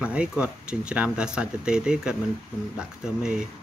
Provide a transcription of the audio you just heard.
អីគាត់ចិញ្ច្រាំតែសាច់ទទេទេគាត់មិនដាក់ខ្ទឹមទេ។